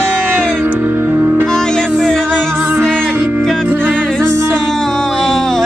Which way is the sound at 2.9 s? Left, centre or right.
Centre.